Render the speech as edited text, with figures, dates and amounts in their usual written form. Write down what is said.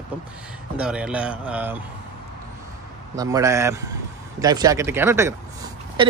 ഇപ്പം എന്താ പറയുക, അല്ല, നമ്മുടെ ലൈഫ് ജാക്കറ്റൊക്കെയാണ് ഇട്ടേക്കുന്നത്.